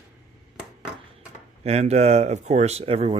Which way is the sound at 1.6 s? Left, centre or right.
Right.